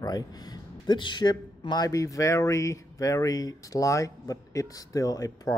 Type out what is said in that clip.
Right? This ship might be very, very slight, but it's still a